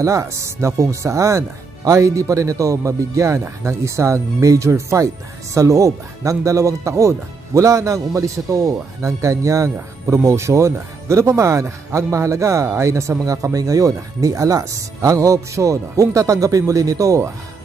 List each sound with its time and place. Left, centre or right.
0.0 s speech: right